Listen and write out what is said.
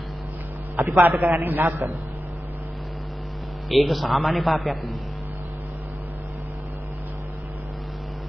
අතිපාත කරන්නේ විනාශ කරනවා. ඒක සාමාන්‍ය පාපයක් නෙමෙයි.